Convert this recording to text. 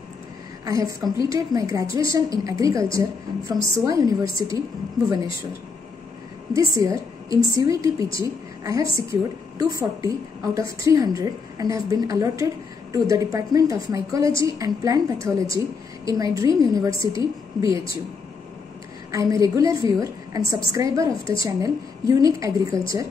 I have completed my graduation in agriculture from SOA University, Bhubaneswar. This year in CUET PG, I have secured 240 out of 300 and have been allotted to the Department of Mycology and Plant Pathology in my dream university, BHU. I am a regular viewer and subscriber of the channel Unique Agriculture.